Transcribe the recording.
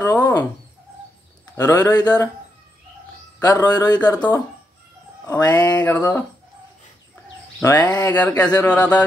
रो रोई रोई कर कर रोई रोई कर तो मैं कर दो, मैं कर कैसे रो रहा था।